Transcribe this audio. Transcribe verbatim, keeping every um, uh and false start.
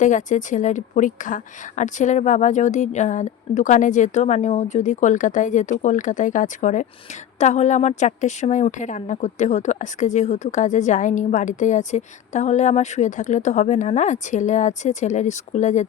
গেছে, ছেলের পরীক্ষা। আর ছেলের বাবা যদি দোকানে যেত, মানে ও যদি কলকাতায় যেত, কলকাতায় কাজ করে, তাহলে আমার চারটের সময় উঠে রান্না করতে হতো। আজকে যেহেতু কাজে যায়নি, বাড়িতেই আছে, তাহলে আমার শুয়ে থাকলে তো হবে না, না ছেলে আছে, ছেলের স্কুলে যেতে।